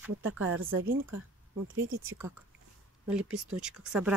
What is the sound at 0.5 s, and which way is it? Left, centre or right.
Speech, right.